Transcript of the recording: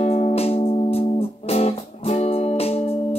(no speech)